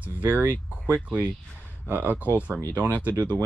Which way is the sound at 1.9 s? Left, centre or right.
Right.